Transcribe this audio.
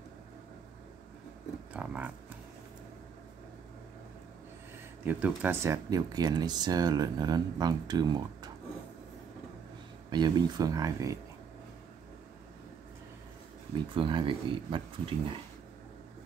Thỏa mãn. Tiếp tục ta xét điều kiện x lớn hơn bằng -1. Bây giờ bình phương hai vế. Bình phương hai vế cái bất phương trình này.